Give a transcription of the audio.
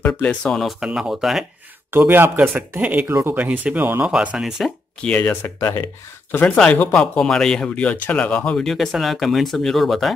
Place से on off करना होता है तो भी आप कर सकते हैं। एक लोड को कहीं से भी ऑन ऑफ आसानी से किया जा सकता है। तो friends, I hope आपको हमारा यह वीडियो अच्छा लगा हो। वीडियो कैसा लगा कमेंट्स में जरूर बताएं।